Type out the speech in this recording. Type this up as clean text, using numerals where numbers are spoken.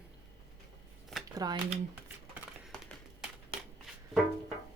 Крайньому.